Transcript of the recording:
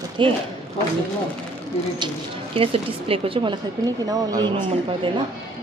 थिएँ। किन त्यो डिस्प्लेको चाहिँ मलाई खै कुनै किन लिनु मन पर्दैन।